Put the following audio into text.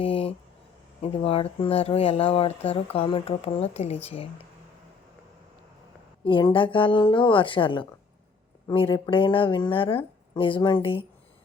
ఇది వాడుతున్నారు, ఎలా వాడతారో కామెంట్ రూపంలో తెలియజేయండి. ఎండాకాలంలో వర్షాలు మీరు ఎప్పుడైనా విన్నారా? నిజమండి.